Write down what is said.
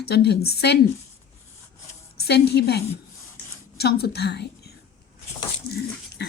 จนถึงเส้นที่แบ่ง ช่องสุดท้าย